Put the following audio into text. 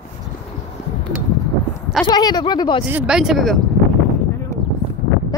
That's what I hate about rugby balls, they just bounce everywhere.